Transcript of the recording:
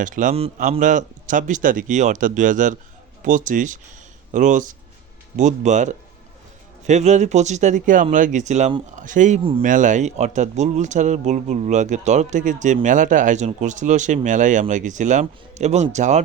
আসলাম। আমরা 26 তারিখে অর্থাৎ 2025 রোজ বুধবার ফেব্রুয়ারি 25 তারিখে আমরা গেছিলাম সেই মেলায়, অর্থাৎ বুলবুল স্যারের বুলবুল ব্লগের তরফ থেকে যে মেলাটা আয়োজন করছিল সেই মেলায় আমরা গেছিলাম এবং যাওয়ার।